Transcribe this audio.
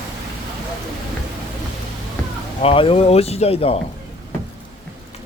아, 여기 어시장이다.